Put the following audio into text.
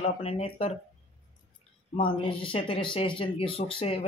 अपने नेत्र मांग ले, जिससे तेरे शेष जिंदगी सुख से।